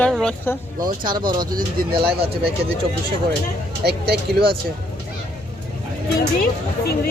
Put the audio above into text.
Launch? Launch চার বড় আছে, জিন্দা লাইভ আছে ভাই, কেজি 2400 করে, একটা 1 কিলো আছে। চিংড়ি। চিংড়ি।